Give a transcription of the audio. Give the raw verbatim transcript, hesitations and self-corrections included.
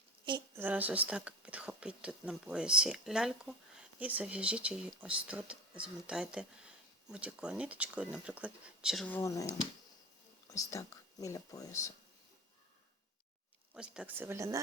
І зараз ось так підхопіть тут на поясі ляльку і зав'яжіть її ось тут, замотайте будь-якою ниточкою, наприклад, червоною. Ось так біля поясу. Ось так це виглядає.